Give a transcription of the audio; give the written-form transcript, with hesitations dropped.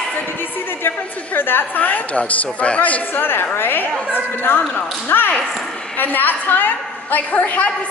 So did you see the difference with her that time? That dog's so fast. Barbara, you saw that, right? It's phenomenal. Nice. And that time, like her head was